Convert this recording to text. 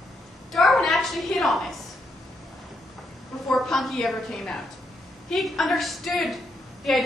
Darwin actually hit on this before Punky ever came out. He understood the idea.